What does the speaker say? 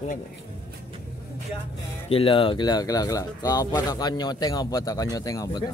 Gila, gila, gila, gila. Kok apa tak kon nyoteng apa tak kon nyoteng apa tak?